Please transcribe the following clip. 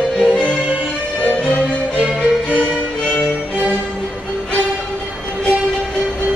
(no speech)